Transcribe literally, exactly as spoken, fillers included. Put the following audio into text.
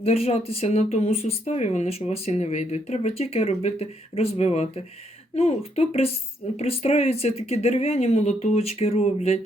Держатися на тому суставі, вони ж у вас і не вийдуть. Треба тільки робити, розбивати. Ну, хто пристраюється, такі дерев'яні молоточки роблять.